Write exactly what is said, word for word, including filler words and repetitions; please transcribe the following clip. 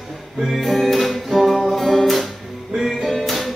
เหมือนก่อนเหมือน